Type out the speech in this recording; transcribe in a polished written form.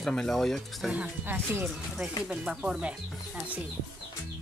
Muéstrame la olla que está ahí. Ajá, así recibe el vapor, ve, así.